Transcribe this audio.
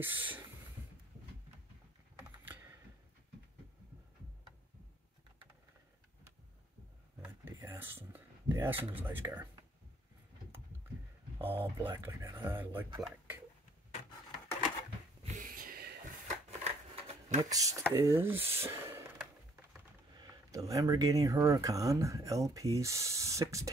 Like the Aston. The Aston is a nice car. All black like that. I like black. Next is the Lamborghini Huracan LP610.